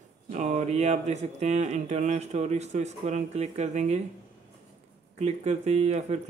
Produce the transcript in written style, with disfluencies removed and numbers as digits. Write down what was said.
और ये आप देख सकते हैं इंटरनल स्टोरेज, तो इस पर हम क्लिक कर देंगे। क्लिक करते ही या फिर।